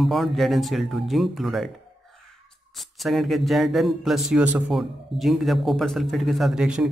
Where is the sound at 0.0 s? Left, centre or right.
Centre.